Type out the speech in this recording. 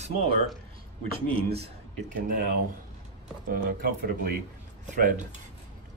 Smaller, which means it can now comfortably thread.